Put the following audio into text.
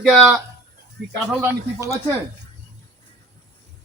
কি কাঁঠাল রানী কি পলাচ্ছে?